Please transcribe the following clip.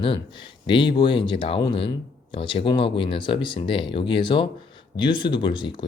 네이버에 이제 나오는 제공하고 있는 서비스인데 여기에서 뉴스도 볼 수 있고요.